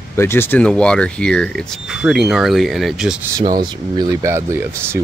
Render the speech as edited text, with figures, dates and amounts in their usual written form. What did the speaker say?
But just in the water here, it's pretty gnarly and it just smells really badly of sewage.